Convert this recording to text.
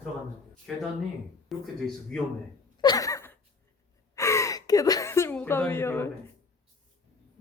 들어갔는데 계단이 이렇게 돼 있어. 위험해. 계단이 뭐가 위험해? 계단이 위험해.